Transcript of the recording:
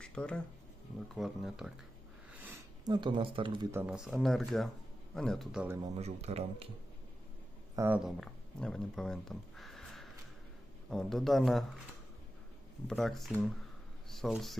4? Dokładnie tak. No to na start wita nas energia. A nie, tu dalej mamy żółte ramki. A dobra, nie pamiętam. O, dodana. Braxin, Solsi.